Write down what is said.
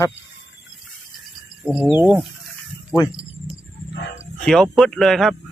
ครับ โอ้โห อุ้ย เขียวปึ๊ดเลยครับ